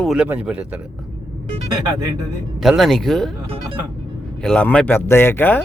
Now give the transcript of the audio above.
ఊళ్ళో పంచిపెట్టేస్తాడు. అదేంటది? తెల్దా నీకు? వీళ్ళ అమ్మాయి పెద్ద అయ్యాక.